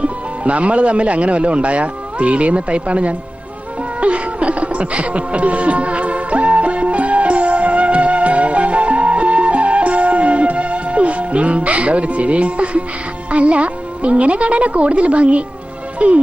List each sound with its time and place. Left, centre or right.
0.0 s a man's voice: right
4.0 s music: right
13.3 s a man's voice: right